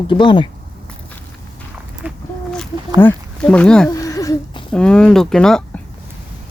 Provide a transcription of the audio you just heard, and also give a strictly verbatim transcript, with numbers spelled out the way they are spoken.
อยู่บ่น่ะ ฮะมึงอ่ะ อืมดุกอยู่เนาะ.